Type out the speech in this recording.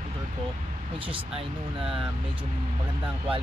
Scooter ko, which is I know na medyo maganda ang quality.